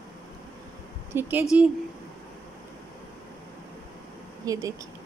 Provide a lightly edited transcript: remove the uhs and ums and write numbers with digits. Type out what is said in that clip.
ठीक है जी, ये देखिए।